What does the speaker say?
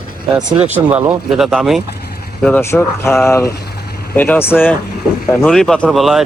Selection বালু, যেটা দামি প্রিয় দর্শক। আর এটা হচ্ছে নুড়ি পাথর বলা হয়।